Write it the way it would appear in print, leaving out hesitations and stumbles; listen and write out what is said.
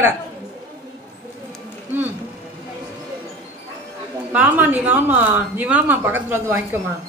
ம் வாமா, நீ வாமா, நீ வாமா, பக்கத்தில் வந்து வாங்கிக்கோமா.